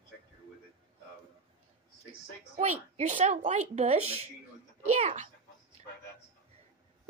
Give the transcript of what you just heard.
Wait, you're so light, Bush. Yeah.